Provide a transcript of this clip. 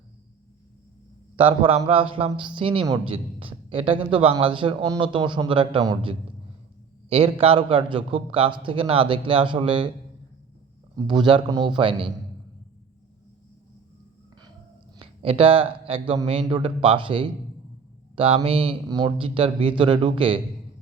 তারপর আমরা আসলাম চিনি মসজিদ। এটা কিন্তু বাংলাদেশের অন্যতম সুন্দর একটা মসজিদ। এর কারুকার্য খুব কাছ থেকে না দেখলে আসলে বোঝার কোনো উপায় নেই। এটা একদম মেইন রোডের পাশেই। তা আমি মসজিদটার ভিতরে ঢুকে।